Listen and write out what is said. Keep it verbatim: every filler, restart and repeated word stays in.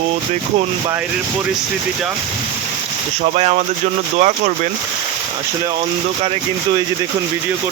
দেখুন বাইরের পরিস্থিতিটা। তো সবাই আমাদের জন্য দোয়া করবেন। আসলে অন্ধকারে কিন্তু এই যে দেখুন ভিডিও।